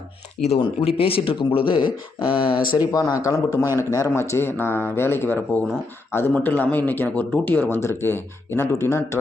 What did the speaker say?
இது ஒன்று. இப்படி பேசிகிட்டு இருக்கும் பொழுது, சரிப்பா நான் கிளம்பட்டுமா, எனக்கு நேரமாச்சு, நான் வேலைக்கு வேறு போகணும். அது மட்டும் இல்லாமல் இன்றைக்கி எனக்கு ஒரு டியூட்டி வேறு வந்திருக்கு. என்ன டியூட்டினா,